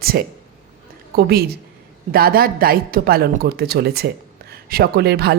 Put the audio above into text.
কবির দাদার দায়িত্ব পালন করতে চলেছে। সকলের ভালো।